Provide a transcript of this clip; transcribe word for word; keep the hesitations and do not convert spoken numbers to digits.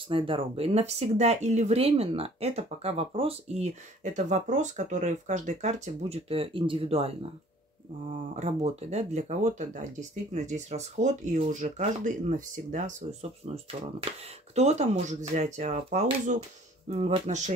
Дорогой. Навсегда или временно, это пока вопрос, и это вопрос, который в каждой карте будет индивидуально работать. Да? Для кого-то, да, действительно здесь расход, и уже каждый навсегда в свою собственную сторону. Кто-то может взять паузу в отношении.